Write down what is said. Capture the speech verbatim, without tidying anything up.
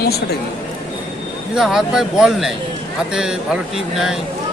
সমস্যাটা কি? কিন্তু হাত পায়ে বল নেই, হাতে ভালো টিপ নেই।